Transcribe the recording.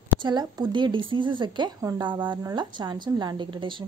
ചില പുതിയ ഡിസീസസ് ഒക്കെ ഉണ്ടാവാനുള്ള ചാൻസും ലാൻഡ് ഡിഗ്രഡേഷൻ.